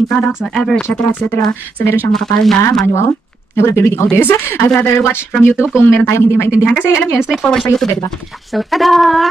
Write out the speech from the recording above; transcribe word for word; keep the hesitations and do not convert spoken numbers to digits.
Products, whatever, et cetera, et cetera. So, meron siyang makapal na manual. I wouldn't be reading all this. I'd rather watch from YouTube kung meron tayong hindi maintindihan. Kasi alam niyo, straightforward sa YouTube, eh, di ba? So, tada!